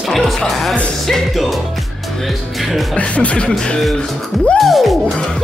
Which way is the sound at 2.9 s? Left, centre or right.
Left.